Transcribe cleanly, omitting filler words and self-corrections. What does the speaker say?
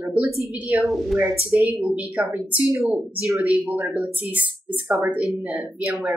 Vulnerability video, where today we'll be covering two new zero-day vulnerabilities discovered in VMware.